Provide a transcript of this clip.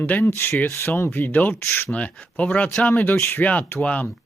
Tendencje są widoczne. Powracamy do światła.